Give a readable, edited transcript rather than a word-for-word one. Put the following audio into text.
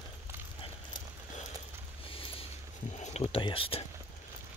Tutaj jest.